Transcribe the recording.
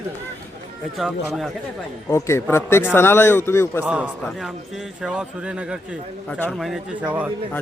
याच्यात आम्ही असतो. ओके, प्रत्येक सणाला येऊ तुम्ही उपस्थित असता. आणि आमची सेवा सूर्यनगरची 4 महिन्याची सेवा असते.